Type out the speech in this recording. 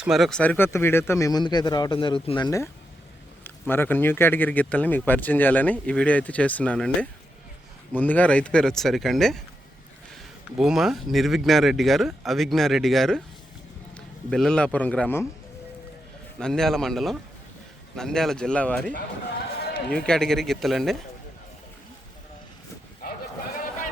మరొక సరికొత్త వీడియోతో మీ ముందుకైతే రావడం జరుగుతుందండి. మరొక న్యూ కేటగిరీ గిత్తల్ని మీకు పరిచయం చేయాలని ఈ వీడియో అయితే చేస్తున్నానండి. ముందుగా రైతు పేరు వచ్చేసరికండి భూమా నిర్విఘ్నారెడ్డి గారు, అవిఘ్నారెడ్డి గారు, బిల్లలాపురం గ్రామం, నంద్యాల మండలం, నంద్యాల జిల్లా వారి న్యూ కేటగిరీ గిత్తలండి.